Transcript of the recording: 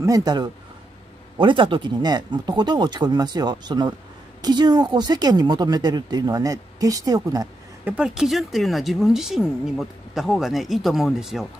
メンタル折れた時にね、もうとことん落ち込みますよ。その基準をこう世間に求めてるっていうのはね、決して良くない。やっぱり基準っていうのは自分自身に持った方がね、いいと思うんですよ。